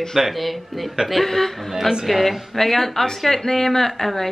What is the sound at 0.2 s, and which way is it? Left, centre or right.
Speech, centre.